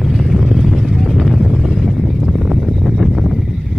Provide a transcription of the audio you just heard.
(no speech)